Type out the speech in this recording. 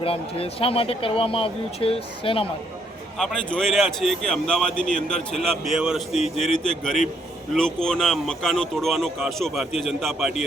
Programme છે, શા માટે કરવામાં આવ્યું છે, શેના માટે? આપણે જોઈ રહ્યા છીએ કે અમદાવાદની અંદર છેલ્લા 2 વર્ષથી જે રીતે ગરીબ લોકોના મકાનો તોડવાનો કારસો ભારતીય જનતા પાર્ટીએ